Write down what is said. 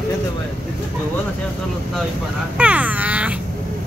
Ah.